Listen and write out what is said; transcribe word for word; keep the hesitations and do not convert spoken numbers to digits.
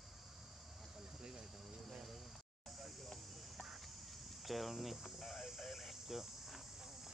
Chel ni. Chưa.